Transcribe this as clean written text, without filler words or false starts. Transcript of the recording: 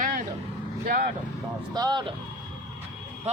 65, 66, 67।